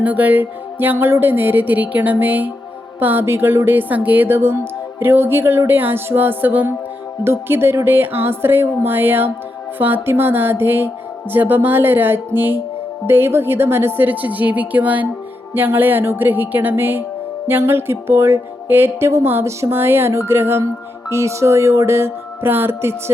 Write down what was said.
കണ്ണുകൾ ഞങ്ങളുടെ നേരെ തിരിക്കണമേ. പാപികളുടെ സങ്കേതവും രോഗികളുടെ ആശ്വാസവും ദുഃഖിതരുടെ ആശ്രയവുമായ ഫാത്തിമനാഥേ, ജപമാല രാജ്ഞി, ദൈവഹിതമനുസരിച്ച് ജീവിക്കുവാൻ ഞങ്ങളെ അനുഗ്രഹിക്കണമേ. ഞങ്ങൾക്കിപ്പോൾ ഏറ്റവും ആവശ്യമായ അനുഗ്രഹം ഈശോയോട് പ്രാർത്ഥിച്ച്.